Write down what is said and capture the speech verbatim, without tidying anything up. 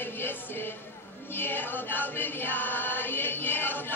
Mieste. Nie oddałbym ja jej, nie oddałbym.